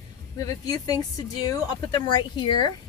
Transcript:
We have a few things to do. I'll put them right here.